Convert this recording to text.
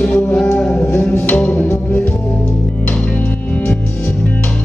I've been falling.